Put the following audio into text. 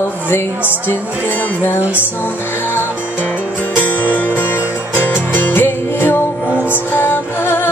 They still get around somehow. Hey, old timer.